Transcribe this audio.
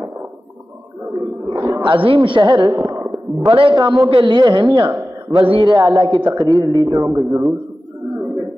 अजीम शहर बड़े कामों के लिए है मियाँ, वज़ीर आला की तकरीर, लीडरों के जुलूस।